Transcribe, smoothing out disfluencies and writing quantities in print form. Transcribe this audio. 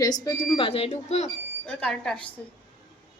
Dress পরে তুমি বাজারে ঢুকবা? কারেন্ট আসছে।